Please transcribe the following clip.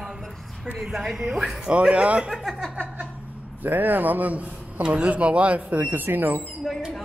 Looks as pretty as I do. Oh yeah? Damn, I'm gonna lose my wife to the casino. No, you're not.